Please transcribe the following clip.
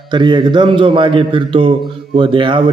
तरी एकदम जो मागे फिरतो व देहावर.